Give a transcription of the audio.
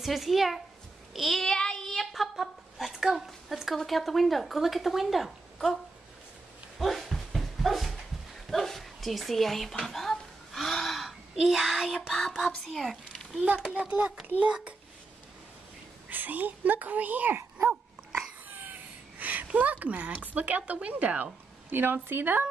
Who's here? Yeah, pup, pup. Let's go. Let's go look out the window. Go look at the window. Go. Do you see Yaya Pop Pop? Yeah, Pop Pop's here. Look, look, look, look. See? Look over here. No. Look, Max. Look out the window. You don't see them?